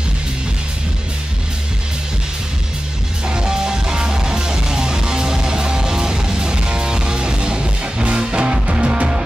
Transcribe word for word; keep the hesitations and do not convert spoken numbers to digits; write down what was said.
(no speech)